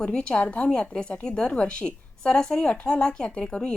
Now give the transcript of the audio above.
पूर्वी चारधाम यात्रेसाठी दरवर्षी सरासरी 18 लाख यात्रेकरू.